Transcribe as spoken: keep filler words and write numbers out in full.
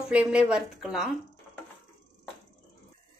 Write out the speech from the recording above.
ஃப்ளேம்லேயே வறுத்துக்கலாம்.